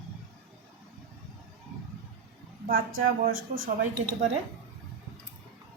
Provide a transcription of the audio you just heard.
বাচ্চা, বয়স্ক সবাই খেতে পারে।